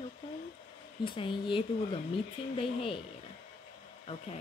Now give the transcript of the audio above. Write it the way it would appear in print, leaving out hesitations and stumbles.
Okay? He's saying yes, it was a meeting they had. Okay.